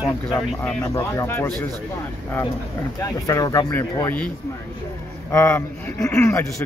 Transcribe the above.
Because I'm a member of the armed forces, a federal government employee. I just